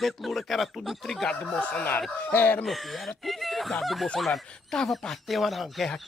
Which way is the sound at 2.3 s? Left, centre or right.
Left.